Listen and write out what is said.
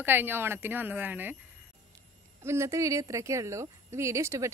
കഴിഞ്ഞ ഓണത്തിന് വന്നതാണ്. ഇന്നത്തെ വീഡിയോ ഇത്രയൊക്കെ ഉള്ളൂ. വീഡിയോ ഇഷ്ടപ്പെട്ട.